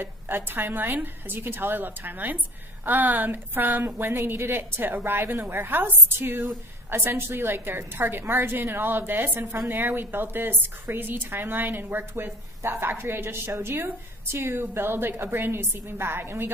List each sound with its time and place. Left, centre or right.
0.0 s a woman's voice: right